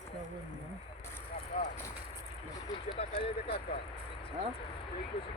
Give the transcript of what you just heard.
हा?